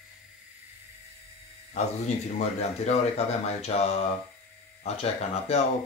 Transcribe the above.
Ați văzut din filmările anterioare că aveam aici acea canapea.